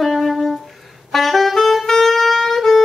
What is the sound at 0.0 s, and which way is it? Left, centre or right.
Music, centre.